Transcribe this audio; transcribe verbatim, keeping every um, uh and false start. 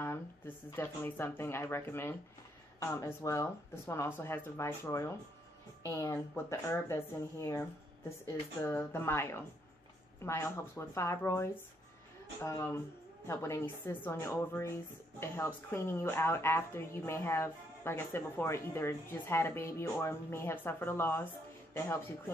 This is definitely something I recommend um, as well. This one also has the Viceroyal. And with the herb that's in here, this is the, the Mayo. Mayo helps with fibroids, um, help with any cysts on your ovaries. It helps cleaning you out after you may have, like I said before, either just had a baby or may have suffered a loss. That helps you clean.